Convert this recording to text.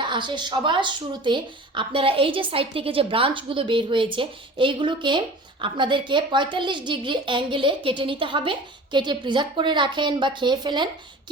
আসে সবার শুরুতে আপনারা এই যে সাইড থেকে যে ব্রাঞ্চগুলো বের হয়েছে এইগুলোকে আপনাদেরকে 45 ডিগ্রি অ্যাঙ্গেলে কেটে নিতে হবে। কেটে প্রিজার্ভ করে রাখেন বা খেয়ে ফেলেন।